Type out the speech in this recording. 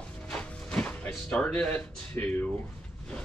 I started at 2.